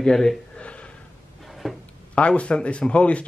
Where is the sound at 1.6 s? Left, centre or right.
Centre.